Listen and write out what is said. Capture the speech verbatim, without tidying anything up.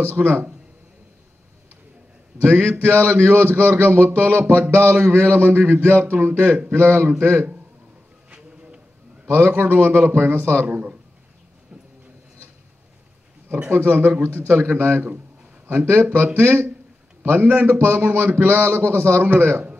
తెలుసుకున్నా, జగిత్యాల నియోజకవర్గం మొత్తంలో పద్నాలుగు వేల మంది విద్యార్థులు ఉంటే, పిల్లగాళ్ళు ఉంటే పదకొండు వందల పైన సార్లు ఉన్నారు. సర్పంచులు అందరూ గుర్తించాలి ఇక్కడ నాయకులు. అంటే ప్రతి పన్నెండు పదమూడు మంది పిల్లగాళ్ళకు ఒక సారు ఉన్నాడయ్యా.